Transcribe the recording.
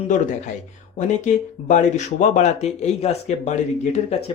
সুন্দর দেখায়। অনেকে বাড়ির শোভা বাড়াতে এই গাছকে বাড়ির গেটের কাছে।